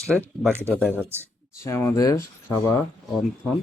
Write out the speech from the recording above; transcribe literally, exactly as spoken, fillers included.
বাকিটা দেখাচ্ছি। হচ্ছে আমাদের খাবার অন্থন।